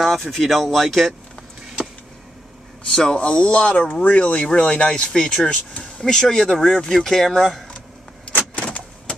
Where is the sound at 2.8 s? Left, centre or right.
Centre.